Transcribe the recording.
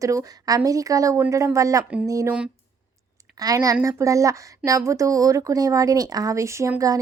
అమెరికాలో ఉండడం వల్ల నేను ఆయన అన్నప్పుడల్లా నవ్వుతూ ఊరుకునేవాడిని. ఆ విషయం కానీ.